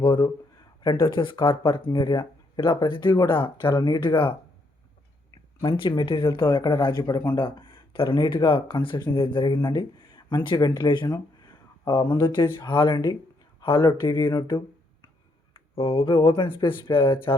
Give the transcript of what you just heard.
Bore, front వచ్చేసి car parking area. ఇలా ప్రతిదీ కూడా చాలా నీట్గా మంచి మెటీరియల్తో ఎక్కడ రాజీ పడకుండా చాలా నీట్గా కన్స్ట్రక్షన్ చేయడం జరిగిందండి. మంచి వెంటిలేషను. ముందు వచ్చేసి హాల్ అండి. హాల్లో TV unit, open space చాలా.